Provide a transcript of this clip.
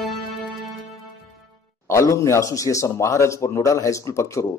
Alumni association Maharajpur nodal high school ପକ୍ଷରୁ।